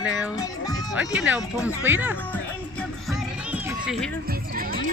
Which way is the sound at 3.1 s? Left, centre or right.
Centre.